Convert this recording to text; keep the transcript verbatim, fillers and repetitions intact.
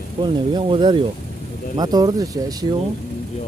Polniy bo'lgan, o'dar yo'q. Motorni ishi yo'qmi? Yo'q.